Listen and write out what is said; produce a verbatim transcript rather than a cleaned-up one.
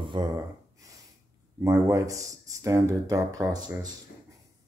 Uh, my wife's standard thought process.